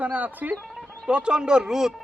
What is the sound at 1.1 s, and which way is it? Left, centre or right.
Speech, centre.